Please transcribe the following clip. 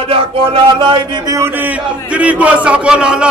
Dakolala in the building. Three goes Akolala.